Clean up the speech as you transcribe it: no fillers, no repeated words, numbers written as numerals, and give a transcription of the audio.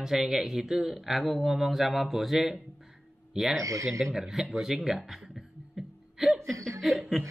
Saya kayak gitu, aku ngomong sama bosnya, ya nek bosnya denger, nek bosnya enggak.